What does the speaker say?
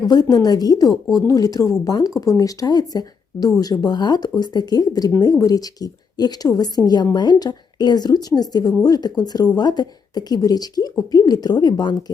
Видно на відео, у одну літрову банку поміщається дуже багато ось таких дрібних бурячків. Якщо у вас сім'я менша, для зручності ви можете консервувати такі бурячки у півлітрові банки.